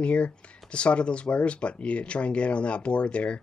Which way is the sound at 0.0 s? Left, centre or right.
Left.